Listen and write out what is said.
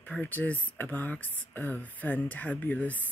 Purchase a box of Fantabulous